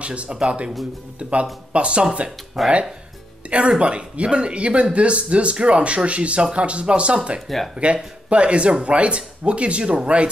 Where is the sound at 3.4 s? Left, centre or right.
Right.